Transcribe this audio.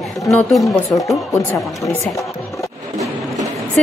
নতুন বছৰটো উদযাপন কৰিছে।